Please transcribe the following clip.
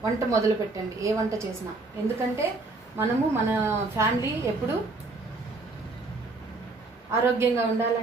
వంట మొదలు పెట్టండి, ఏ వంట చేసినా. ఎందుకంటే మనము మన ఫ్యామిలీ ఎప్పుడు ఆరోగ్యంగా ఉండాలంటే.